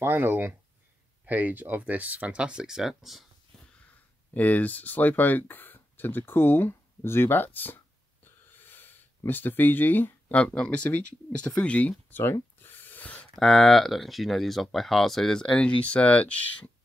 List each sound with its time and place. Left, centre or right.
0.0 s speech: right; by 3.3 s centre
4.3 s speech: left
8.5 s a sound: left
10.4 s speech: centre
12.1 s speech: left
12.5 s a sound: left
13.4 s speech: centre; by 16.7 s left